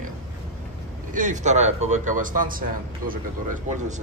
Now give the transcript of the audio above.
И вторая ПВКВ станция, тоже которая используется.